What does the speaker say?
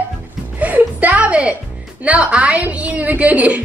Stop it! No, I am eating the cookie.